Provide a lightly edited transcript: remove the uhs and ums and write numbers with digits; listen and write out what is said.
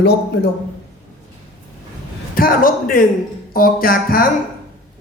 ลบนะลูก ถ้าลบหนึ่งออกจากทั้ง